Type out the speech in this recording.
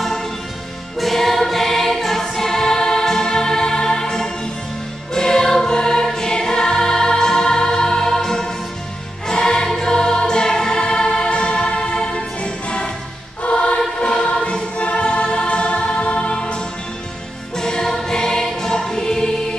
We'll make our stand. We'll work it out and go there hand in hand on common ground. We'll make our peace.